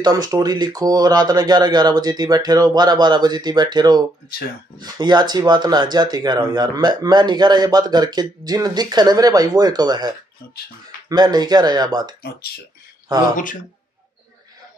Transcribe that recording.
तुम स्टोरी लिखो, रात ने 11-11 बजे ती बैठे रहो, 12-12 बजे ती बैठे रहो। अच्छा। ये अच्छी बात ना है, जाती कह रहा हूँ यार। मैं नहीं कह रहा ये बात, घर के जिन दिखे ना मेरे भाई वो एक है। अच्छा। मैं नहीं कह रहा यह बात। अच्छा। हाँ। और कुछ?